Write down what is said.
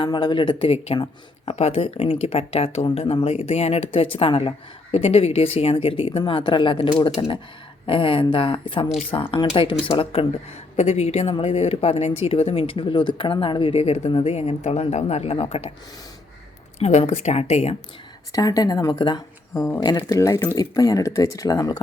അളവിലെടുത്ത് വെക്കണം. അപ്പോൾ അത് എനിക്ക് പറ്റാത്തതുകൊണ്ട് നമ്മൾ ഇത് ഞാൻ എടുത്ത് വെച്ചതാണല്ലോ, ഇതിന്റെ വീഡിയോ ചെയ്യാമെന്ന് കരുതി. ഇത് മാത്രമല്ല, അതിന്റെ കൂടെ തന്നെ എന്താ സമൂസ അങ്ങനത്തെ ഐറ്റംസുകളൊക്കെ ഉണ്ട്. അപ്പോൾ ഇത് വീഡിയോ നമ്മളിത് ഒരു 15-20 മിനിറ്റിനുള്ളിൽ ഒതുക്കണം എന്നാണ് വീഡിയോ കരുതുന്നത്. എങ്ങനത്തോളം ഉണ്ടാവും എന്നറിയില്ല, നോക്കട്ടെ. അപ്പോൾ നമുക്ക് സ്റ്റാർട്ട് ചെയ്യാം. സ്റ്റാർട്ട് തന്നെ നമുക്കിതാ എന്റെ അടുത്തുള്ള ഐറ്റം ഇപ്പം ഞാൻ എടുത്ത് വെച്ചിട്ടുള്ള നമ്മൾ.